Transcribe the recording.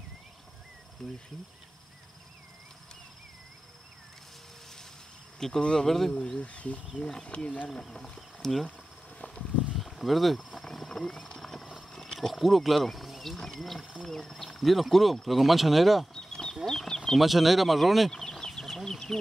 ¿Qué color era verde? Sí, mira, así de larga. Mira. Verde. Oscuro, claro. Bien oscuro, pero con mancha negra. ¿Eh? Con mancha negra, marrones.